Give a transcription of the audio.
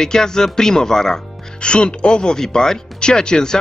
Pechează primăvara. Sunt ovovipari, ceea ce înseamnă